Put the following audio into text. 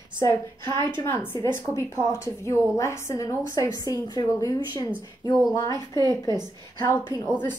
So hydromancy, this could be part of your lesson, and also seeing through illusions, your life purpose, helping others.